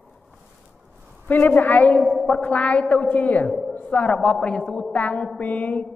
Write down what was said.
ហ្វីលីបនេះឯងគាត់ក្លាយទៅជាសិស្សរបស់ព្រះយេស៊ូវតាំងពី